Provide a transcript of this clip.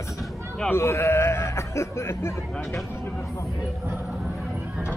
Ja, gut. Ja, ganz schlimm ist noch nicht.